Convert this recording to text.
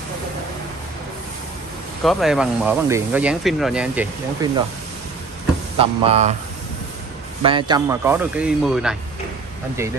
Cốp đây bằng mở bằng điện, có dán phin rồi nha anh chị, dán phin rồi. Tầm 300 mà có được cái i10 này. Anh chị.